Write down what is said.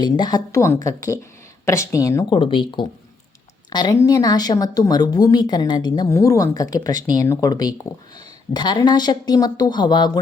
10 ಅಂಕಕ್ಕೆ ಪ್ರಶ್ನೆಯನ್ನು ಕೊಡಬೇಕು. ಅರಣ್ಯನಾಶ ಮತ್ತು ಮರುಭೂಮೀಕರಣದಿಂದ 3 ಅಂಕಕ್ಕೆ ಪ್ರಶ್ನೆಯನ್ನು ಕೊಡಬೇಕು. ಧಾರಣಾಶಕ್ತಿ ಮತ್ತು ಹವಾಗುಣ.